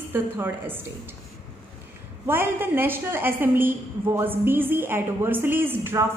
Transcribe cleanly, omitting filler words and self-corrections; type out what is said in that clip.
The third estate. While the National Assembly was busy at Versailles.